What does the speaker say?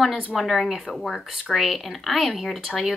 One is wondering if it works great, and I am here to tell you